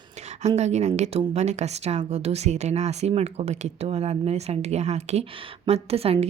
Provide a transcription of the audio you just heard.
ಹಾಗಾಗಿ ನನಗೆ ತುಂಬಾ ಕಷ್ಟ ಆಗೋದು. ಸೀರೆನ ಹಸಿ ಮಾಡ್ಕೋಬೇಕಿತ್ತು. ಅದಾದಮೇಲೆ ಸಂಡಿಗೆ ಹಾಕಿ ಮತ್ತು ಸಂಡಿಗೆ.